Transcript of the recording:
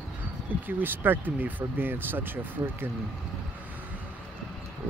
I think you respected me for being such a freaking